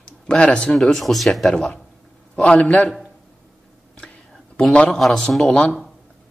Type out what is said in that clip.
Və hərəsinin də öz xüsusiyyətləri var. Və alimlər bunların arasında olan